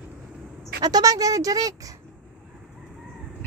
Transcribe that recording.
Ato bang diri, Jeric?